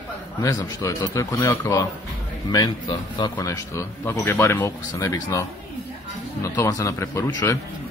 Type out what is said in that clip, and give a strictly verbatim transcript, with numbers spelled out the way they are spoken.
Ne znam što je to, to je ko nekakva menta, tako nešto. Takvog je barem okusa, ne bih znao. No to vam se ne preporučuje.